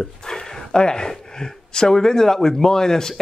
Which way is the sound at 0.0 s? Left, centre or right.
Centre.